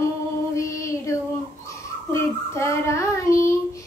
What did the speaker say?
వీడు దిద్దరాని.